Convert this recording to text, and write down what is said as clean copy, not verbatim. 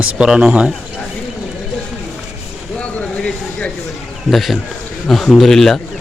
পড়ানো হয়। দেখেন আলহামদুলিল্লাহ।